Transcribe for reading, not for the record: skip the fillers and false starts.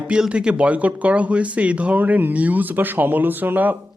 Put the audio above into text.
IPL থেকে boycott করা হয়েছে এই ধরনের নিউজ বা সমালোচনা।